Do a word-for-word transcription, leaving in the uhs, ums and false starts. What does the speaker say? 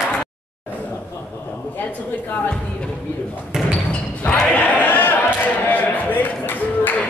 Geld zurück Garantie.